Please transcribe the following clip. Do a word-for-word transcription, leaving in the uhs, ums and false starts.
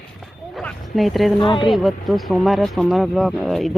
ಸ್ನೇಹಿತರೆ, ಇದು ನೋಡ್ರಿ, ಇವತ್ತು ಸೋಮವಾರ ಸೋಮವಾರ ಬ್ಲಾಗ್ ಇದು.